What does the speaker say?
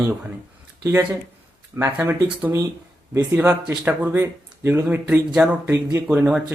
ওখানে, ঠিক আছে? ম্যাথামেটিক্স তুমি বেশিরভাগ চেষ্টা করবে যেগুলো তুমি ট্রিক জানো, ট্রিক দিয়ে করে নেওয়ার।